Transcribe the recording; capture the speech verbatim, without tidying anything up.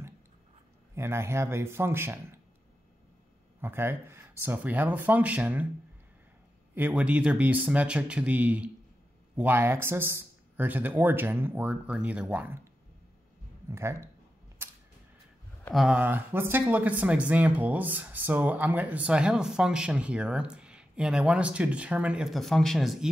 And I have a function. Okay, so if we have a function, it would either be symmetric to the y-axis or to the origin, or, or neither one. Okay. Uh, let's take a look at some examples. So I'm going so I have a function here, and I want us to determine if the function is